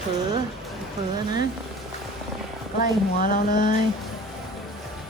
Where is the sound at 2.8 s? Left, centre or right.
Left.